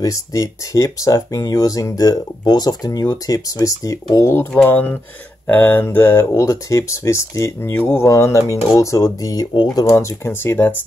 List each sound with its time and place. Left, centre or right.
0.0 s speech: left
5.5 s mantra: left
6.1 s speech: left
7.8 s speech: left
8.1 s speech: left
9.8 s speech: left